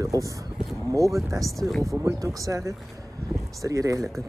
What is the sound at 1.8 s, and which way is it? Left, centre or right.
Speech, centre.